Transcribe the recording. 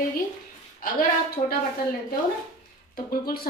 अगर आप छोटा बर्तन लेते हो ना तो बिल्कुल।